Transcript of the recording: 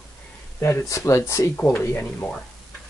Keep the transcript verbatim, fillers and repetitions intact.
that it splits equally anymore.